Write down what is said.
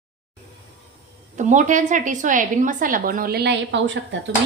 तर मोठ्यांसाठी सोयाबीन मसाला बनवलेला आहे, पाहू शकता तुम्ही.